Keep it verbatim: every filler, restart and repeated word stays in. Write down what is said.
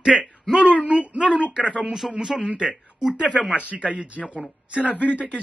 Tɛ n'olu n'olu n'u kɛrɛfɛ muso muso ninnu tɛ, u tɛ fɛ maa si ka ye diɲɛ kɔnɔ. C'est la vérité que.